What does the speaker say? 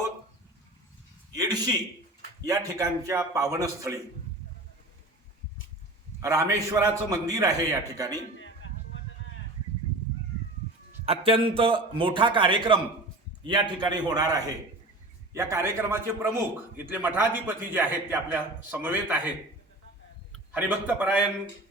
येडशी या ठिकाणच्या पावनस्थळी रामेश्वराचं मंदिर आहे. या ठिकाणी अत्यंत मोठा कार्यक्रम या ठिकाणी होणार आहे. या कार्यक्रमाचे प्रमुख इथले मठाधिपती जे आहेत ते आपल्या समवेत आहेत. हरिभक्त परायण.